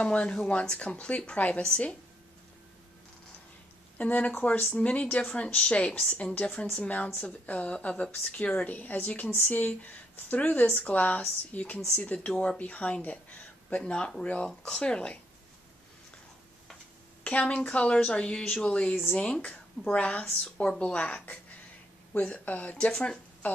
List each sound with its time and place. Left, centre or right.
0.0 s speech: left
4.0 s speech: left
9.3 s speech: left
17.2 s a woman's voice: left
20.4 s speech: centre
22.8 s speech: left